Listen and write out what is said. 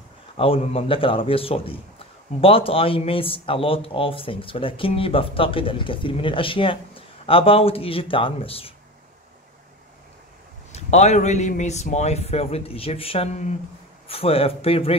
أو المملكة العربية السعودية. But I miss a lot of things، ولكني بفتقد الكثير من الأشياء، about Egypt، عن مصر. I really miss my favorite Egyptian.